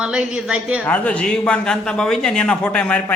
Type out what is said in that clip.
લઈ લીધા તે. હા, તો જીવબાન કાંતાબા હોય ગયા ને એના ફોટા મારી પાસે.